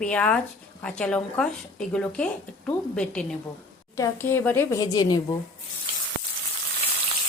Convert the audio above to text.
পেঁয়াজ, কাঁচা লঙ্কা এগুলোকে একটু বেটে নেব। এটাকে এবারে ভেজে নেব।